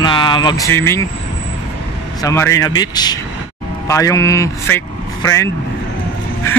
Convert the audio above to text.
Na mag-swimming sa Marina Beach. Payong fake friend.